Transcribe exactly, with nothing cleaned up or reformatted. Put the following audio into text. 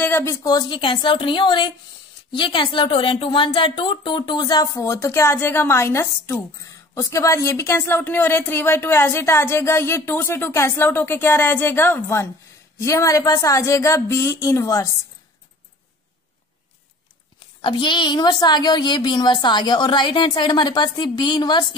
जाएगा, because ये cancel out नहीं हो रहे, ये कैंसिल आउट हो रहे हैं, टू वन जा to, to to जा फोर, तो क्या आ जाएगा माइनस टू। उसके बाद ये भी कैंसिल आउट नहीं हो रहे, three by two as it आ जाएगा, ये टू से to cancel out होके क्या रह जाएगा वन, ये हमारे पास आ जाएगा बी इनवर्स। अब ये इनवर्स आ गया और ये बी इनवर्स आ गया, और right hand side हमारे पास थी बी इनवर्स।